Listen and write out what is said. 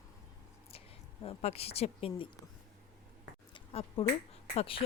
పక్షి చెప్పింది. అప్పుడు పక్షి.